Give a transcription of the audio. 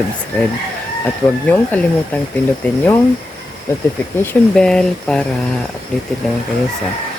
Subscribe. At huwag niyong kalimutang pindutin yung notification bell para updated naman kayo sa